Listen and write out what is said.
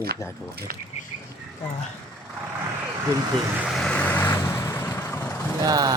Yung ginagawa. Building. Yeah.